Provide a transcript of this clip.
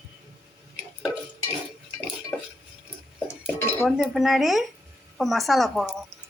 பொரிஞ்ச பின்னாடி இப்போ மசாலா போடுவோம்.